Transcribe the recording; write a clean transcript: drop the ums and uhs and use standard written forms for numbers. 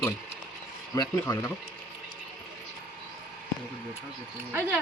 আমরা এক্ষুনি খাওয়া যাবে, দেখো। এই যে।